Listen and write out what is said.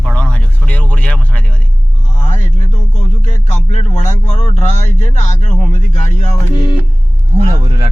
પડવાનો હાજો થોડી વાર ઉપર જાય મસાલા દેવા દે. હા, એટલે તો હું કહું છું કે કમ્પ્લીટ વળાંક વાળો ડ્રાય છે ને, આગળ હોમેથી ગાડીઓ આવે છે. હું લે ભરેલા.